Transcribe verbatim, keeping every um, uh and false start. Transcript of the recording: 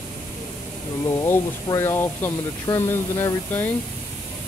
A little overspray off some of the trimmings and everything.